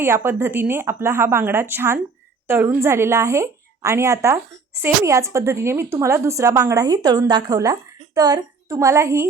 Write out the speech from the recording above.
या पद्धतीने आपला हा बांगडा छान तळून झालेला आहे आणि आता सेम याच पद्धतीने मी तुम्हाला दुसरा बांगडाही तळून दाखवला. तर तुम्हाला ही